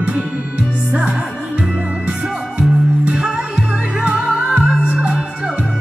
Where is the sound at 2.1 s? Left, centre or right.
Right.